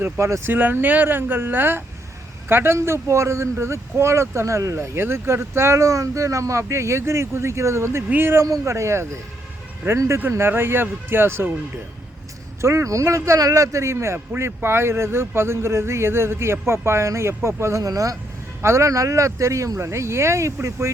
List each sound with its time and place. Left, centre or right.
0.2 s speech: right
0.5 s speech: right
4.9 s speech: right
8.6 s speech: right
12.6 s speech: right
18.6 s speech: right